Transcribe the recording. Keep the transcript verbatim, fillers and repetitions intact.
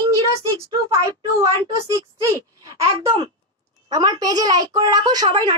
Zero six two five two one two six three. একদম আমার পেজে লাইক করে রাখো সবাই।